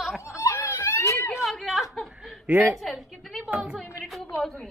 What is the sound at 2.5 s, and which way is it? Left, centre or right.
Speech, right.